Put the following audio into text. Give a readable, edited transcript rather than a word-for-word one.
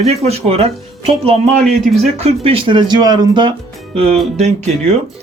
Yaklaşık olarak toplam maliyeti bize 45 lira civarında denk geliyor.